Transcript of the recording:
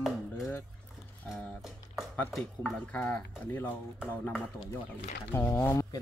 หรือ พลาสติกคลุมหลังคา อันนี้เรานำมาต่อยอดเอาอีกครั้ง อ๋อ เป็น